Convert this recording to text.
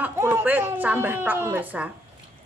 Kulupe cambah tok, pemirsa.